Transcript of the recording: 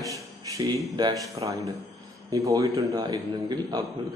She dash cried. നീ പോയിട്ടുണ്ടായിരുന്നെങ്കിൽ അവൾ.